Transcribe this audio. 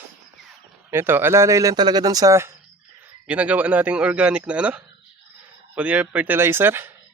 Ito, alalay lang talaga dun sa ginagawa nating organic na ano, foliar fertilizer.